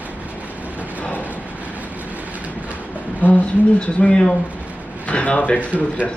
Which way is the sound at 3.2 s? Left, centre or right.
Left.